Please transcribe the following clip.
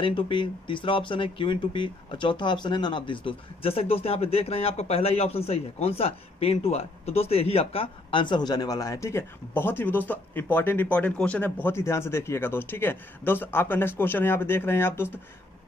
Into P, तीसरा option है Q into P और चौथा ऑप्शन है none of this. दोस्त जैसे कि दोस्त यहाँ पे देख रहे हैं आपका पहला ही ऑप्शन सही है, कौन सा, P into are. तो दोस्त यही आपका आंसर हो जाने वाला है, ठीक है। बहुत ही दोस्तों इंपॉर्टेंट क्वेश्चन है, बहुत ही ध्यान से देखिएगा दोस्त, ठीक है। दोस्त आपका नेक्स्ट क्वेश्चन है, यहाँ पे देख रहे हैं आप दोस्त।